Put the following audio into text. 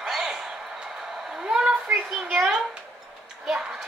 You wanna freaking go? Yeah, I'll